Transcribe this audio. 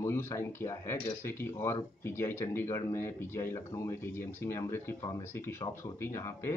MOU sign किया है, जैसे कि और PGI Chandigarh में, PGI Lucknow में, KGMC में अमृत की फार्मेसी की शॉप्स होती हैं जहाँ पे।